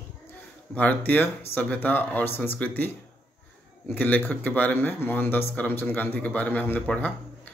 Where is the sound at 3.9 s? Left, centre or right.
Left.